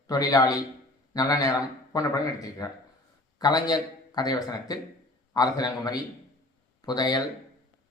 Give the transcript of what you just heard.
தொழிலாளி, நல்ல நேரம் போன்ற படங்கள் நடித்திருக்கிறார். கலைஞர் கதைவசனத்தில் அரசிளங்குமரி, புதையல்,